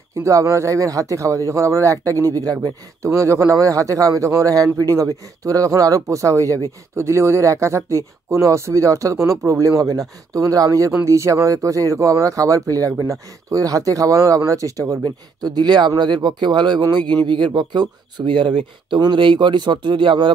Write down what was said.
কিন্তু আপনারা চাইবেন হাতে খাওয়াতে, যখন আপনারা একটা গিনিপিগ রাখবেন। তো বন্ধুরা, যখন আমাদের হাতে খাওয়াবে তখন ওরা হ্যান্ড ফিডিং হবে, তো ওরা তখন আরও পোষা হয়ে যাবে। তো দিলে ওদের একা থাকতে কোনো অসুবিধা অর্থাৎ কোনো প্রবলেম হবে না। তো বন্ধুরা, আমি যেরকম দিয়েছি আপনারা দেখতে পাচ্ছেন, এরকম আপনারা খাবার ফেলে রাখবেন না, তো ওদের হাতে খাওয়ানোর আপনারা চেষ্টা করবেন। তো দিলে আপনাদের পক্ষে ভালো এবং ওই গিনিপিগের পক্ষেও সুবিধা হবে। তো বন্ধুরা, এই কটি শর্ত যদি আপনারা